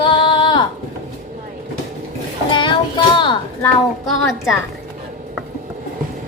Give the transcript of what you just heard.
แล้วก็เราก็จะ